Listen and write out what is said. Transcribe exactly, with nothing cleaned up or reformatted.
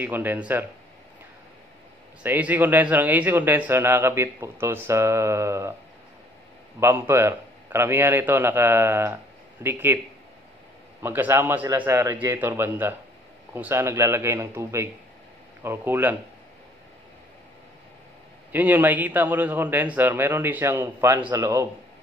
Condenser. Sa A C condenser, ang A C condenser nakakabit po ito sa bumper. Karamihan ito nakadikit. Magkasama sila sa radiator banda kung saan naglalagay ng tubig or coolant. Yun yun, makikita mo doon sa condenser, meron din siyang fan sa loob.